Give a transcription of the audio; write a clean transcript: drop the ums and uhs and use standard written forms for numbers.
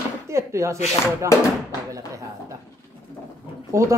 Tiettyjä asioita voidaan vielä tehdä. Että puhutaan.